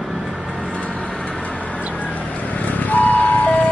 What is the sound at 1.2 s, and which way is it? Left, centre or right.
Vehicle, left.